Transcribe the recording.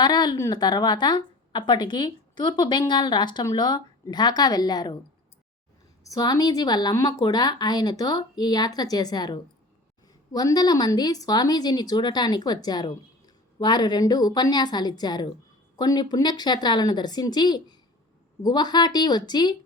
వారాలున్న తర్వాత అప్పటికి తూర్పు బెంగాల్ రాష్ట్రంలో ఢాకా వెళ్ళారు. స్వామీజీ వాళ్ళమ్మ కూడా ఆయనతో ఈ యాత్ర చేశారు. వందల మంది స్వామీజీని చూడటానికి వచ్చారు. వారు 2 ఉపన్యాసాలిచ్చారు. కొన్ని పుణ్యక్షేత్రాలను దర్శించి గువహాటీ వచ్చి.